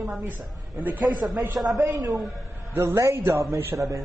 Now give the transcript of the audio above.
Amisa. In the case of Moshe Rabbeinu, the Leida of Moshe Rabbeinu.